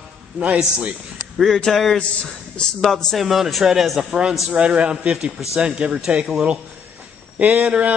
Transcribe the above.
nicely. Rear tires, it's about the same amount of tread as the fronts, right around 50%, give or take a little. And around